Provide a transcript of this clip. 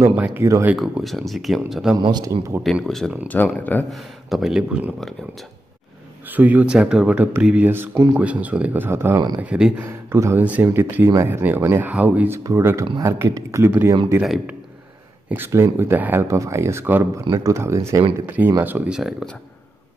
बाँकी रहेको क्वेसन चाहिँ के हुन्छ त? Most important question हुन्छ भनेर तपाईँले बुझ्नुपर्ने हुन्छ। सो यो च्याप्टरबाट प्रिभियस कुन क्वेसन सोधेको छ त भन्दाखेरि 2073मा हेर्ने हो भने "How is product market equilibrium derived? Explain with the help of IS curve" भनेर 2073मा सोधिसकेको छ।